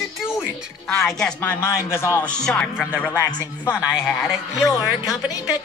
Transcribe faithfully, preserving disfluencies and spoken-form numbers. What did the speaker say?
Do it. I guess my mind was all sharp from the relaxing fun I had at your company picnic.